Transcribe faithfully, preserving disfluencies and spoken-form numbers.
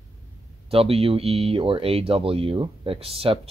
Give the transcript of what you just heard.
W E or A W, except